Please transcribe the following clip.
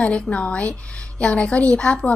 เล็กน้อย อย่างไรก็ดีภาพรวม